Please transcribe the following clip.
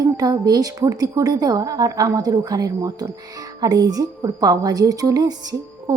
বেশ ভর্তি করে দেওয়া আর আমাদের ওখানের মতন। আর এই যে ওর পাওভাজিও চলে এসছে। ও।